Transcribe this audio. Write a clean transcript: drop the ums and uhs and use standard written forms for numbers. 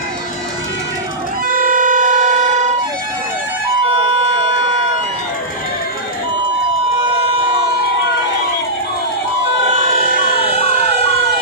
(no speech)